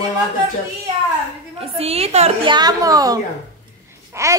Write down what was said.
Sí, torteamos.